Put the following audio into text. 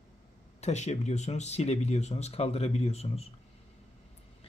Taşıyabiliyorsunuz, silebiliyorsunuz, kaldırabiliyorsunuz.